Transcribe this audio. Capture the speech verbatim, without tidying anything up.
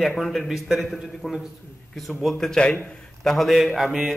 অ্যাকাউন্টের বিস্তারিত যদি কোনো কিছু বলতে চাই, তাহলে আমি।